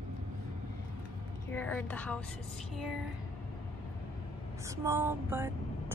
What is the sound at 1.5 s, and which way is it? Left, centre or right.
A woman's voice, centre.